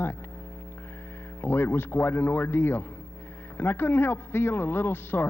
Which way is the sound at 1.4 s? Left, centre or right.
Left.